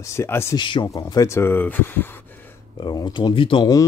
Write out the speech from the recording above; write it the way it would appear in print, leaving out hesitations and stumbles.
C'est assez chiant, quoi. En fait, on tourne vite en rond.